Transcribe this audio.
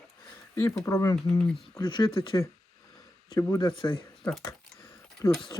І попробуємо включити, чи буде цей. Так, плюс.